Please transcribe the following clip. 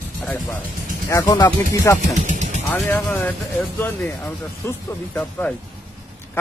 একবার। এখন আপনি কি চাচ্ছেন? আমি এখন এর জন্য আমি একটা সুস্থ বিচার চাই।